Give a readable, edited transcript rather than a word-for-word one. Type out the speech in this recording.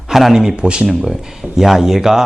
하나님이 보시는 거예요. 야, 얘가.